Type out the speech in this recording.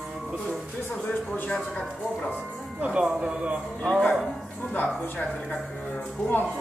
Ну, то есть ты создаешь, получается, как образ. Ну да. Или как? Ну да, получается, или как контур.